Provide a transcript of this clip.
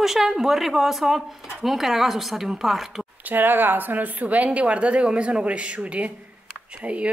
Luce, buon riposo. Comunque, raga, sono stati un parto. Cioè, raga, sono stupendi, guardate come sono cresciuti. Cioè, io.